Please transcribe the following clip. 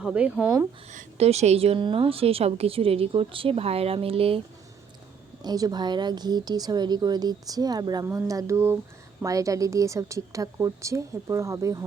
হবে হোম, তো সেই জন্য সে সব কিছু রেডি করছে ভাইরা মিলে। এই যে ভাইরা ঘি টি সব রেডি করে দিচ্ছে, আর ব্রাহ্মণ দাদু বাড়ি টাড়ি দিয়ে সব ঠিকঠাক করছে। এরপর হবে।